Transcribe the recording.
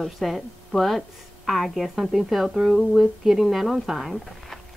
Set, but I guess something fell through with getting that on time.